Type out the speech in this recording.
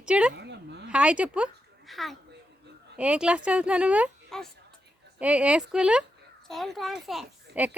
చూడు, హాయ్ చెప్పు. హాయ్. ఏ క్లాస్ చదువుతున్నావు నువ్వు? ఏ స్కూలు? Saint Francis. ఎక్కడ?